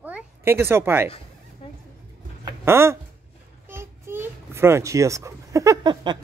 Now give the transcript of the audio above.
Oi? Quem que é seu pai? Hã? Francisco.